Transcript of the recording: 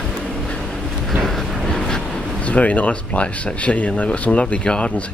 It's a very nice place actually, and they've got some lovely gardens